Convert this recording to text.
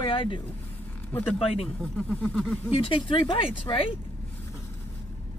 Way I do with the biting. You take 3 bites, right?